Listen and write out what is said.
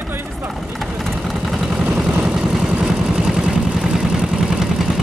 No, jedzie start.